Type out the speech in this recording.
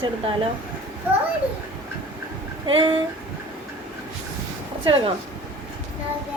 എടുത്താലോ? കുറച്ചെടുക്കാം.